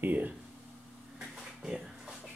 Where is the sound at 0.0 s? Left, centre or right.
Right.